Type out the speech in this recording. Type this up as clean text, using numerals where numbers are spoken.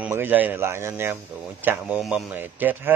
Mấy cái dây này lại nha anh em, tụi chạm vô mâm này chết hết.